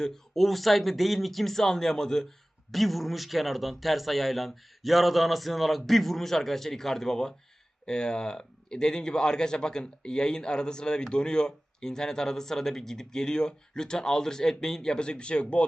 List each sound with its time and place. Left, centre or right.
0.0 s a man's voice: centre; by 15.6 s left